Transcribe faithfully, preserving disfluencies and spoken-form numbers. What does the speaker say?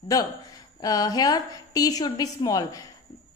The. Uh, here T should be small.